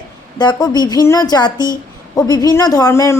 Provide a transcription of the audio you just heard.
দেখো, বিভিন্ন জাতি ও বিভিন্ন ধর্মের।